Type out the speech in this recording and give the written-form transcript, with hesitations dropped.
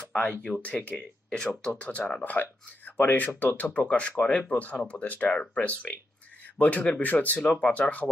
থেকে এসব তথ্য জানানো হয়। পরে এসব তথ্য প্রকাশ করে প্রধান উপদেষ্টার প্রেস উইং। বৈঠকের বিষয় ছিল পাচার হওয়া।